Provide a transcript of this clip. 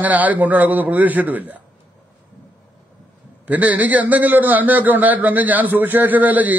അങ്ങനെ ആരും കൊണ്ടു നടക്കുന്നത് പ്രതീക്ഷിച്ചിട്ടുമില്ല. പിന്നെ എനിക്ക് എന്തെങ്കിലും ഒരു നന്മയൊക്കെ ഉണ്ടായിട്ടുണ്ടെങ്കിൽ ഞാൻ സുവിശേഷ വേല.